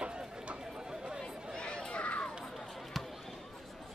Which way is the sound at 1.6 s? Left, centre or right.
Left.